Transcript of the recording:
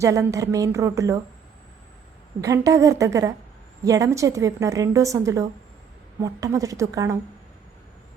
Jalandhar main రోడ్డులో ఘంటాఘర్ దగ్గర ఎడమ చేతి వైపున రెండో సందులో మొట్టమొదటి దుకాణం.